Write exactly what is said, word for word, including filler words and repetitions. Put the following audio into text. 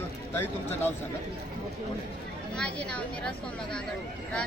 ताई, तुमचं नाव सांगा. माझे नाव मीरा सोमा गागड.